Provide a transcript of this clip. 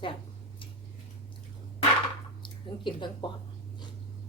แซ่บ ทั้งกินทั้งปอก